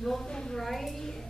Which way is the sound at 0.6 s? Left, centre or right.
Centre.